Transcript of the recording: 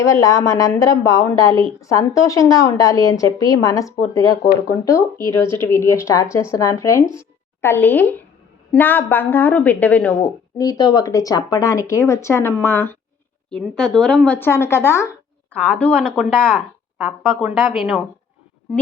వల్ల మనందరం బాగుండాలి, సంతోషంగా ఉండాలి అని చెప్పి మనస్ఫూర్తిగా కోరుకుంటూ ఈరోజు వీడియో స్టార్ట్ చేస్తున్నాను ఫ్రెండ్స్. తల్లి, నా బంగారు బిడ్డవి నువ్వు, నీతో ఒకటి చెప్పడానికే వచ్చానమ్మా. ఇంత దూరం వచ్చాను కదా, కాదు అనకుండా తప్పకుండా విను.